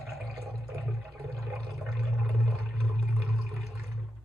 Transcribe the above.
(no speech)